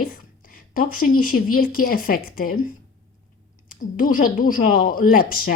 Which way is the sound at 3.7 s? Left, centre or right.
Left.